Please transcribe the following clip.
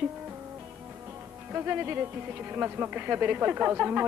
Cosa ne diresti se ci fermassimo a caffè a bere qualcosa?